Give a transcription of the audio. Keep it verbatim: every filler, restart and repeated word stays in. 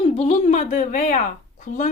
Bulunmadığı veya kullanılmadığı.